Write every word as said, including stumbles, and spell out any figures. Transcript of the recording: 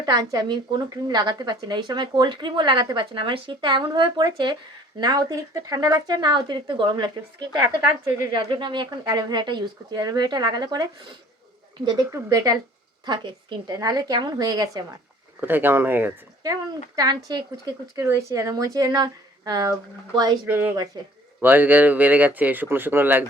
টানছে, আমি কোনো ক্রিম লাগাতে পারছি না। এই সময় কোল্ড ক্রিমও লাগাতে পারছি না। আমার শীতটা এমনভাবে পড়েছে, না অতিরিক্ত ঠান্ডা লাগছে, না অতিরিক্ত গরম লাগছে, স্কিনটা এত টানছে যে যার জন্য আমি এখন অ্যালোভেরাটা ইউজ করছি। অ্যালোভেরাটা লাগালে পরে যাতে একটু বেটার থাকে স্কিনটা, নাহলে কেমন হয়ে গেছে আমার। কোথায় কেমন হয়ে গেছে? কেমন টানছে, কুচকে কুচকে রয়েছে, যেন মনে হচ্ছে যেন বয়স বেড়ে গেছে। বয়স বেড়ে গেছে, শুকনো শুকনো লাগছে।